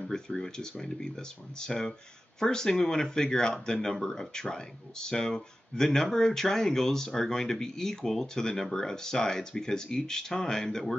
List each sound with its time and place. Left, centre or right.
0.4 s speech: centre